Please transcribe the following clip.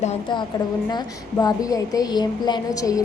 దాంతో అక్కడ ఉన్న బాబీ అయితే ఏం ప్లానో.